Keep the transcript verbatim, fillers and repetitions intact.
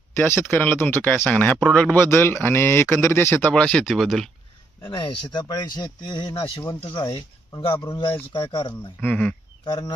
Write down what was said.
त्या शेतकऱ्यांना तुमचं काय सांगणं ह्या प्रोडक्टबद्दल आणि एकंदरीत या सीताफळा शेतीबद्दल? नाही नाही सीताफळी शेती ही नाशिवंतच आहे, पण घाबरून जायचं काय कारण नाही. हम्म, हम्म. कारण.